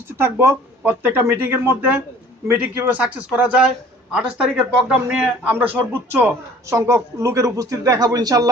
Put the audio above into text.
থাকবো প্রত্যেকটা মিটিংয়ের মধ্যে, মিটিং কীভাবে সাকসেস করা যায়। 28 তারিখের প্রোগ্রাম নিয়ে আমরা সর্বোচ্চ সংখ্যক লোকের উপস্থিতি দেখাবো ইনশাল্লাহ।